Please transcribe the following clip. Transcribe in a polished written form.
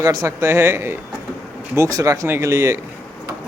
कर सकते हैं बुक्स रखने के लिए।